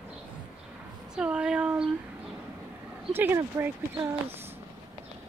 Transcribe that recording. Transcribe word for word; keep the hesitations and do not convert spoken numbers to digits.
So I, um, I'm taking a break because